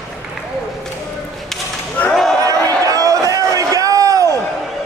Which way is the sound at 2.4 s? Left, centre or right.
Right.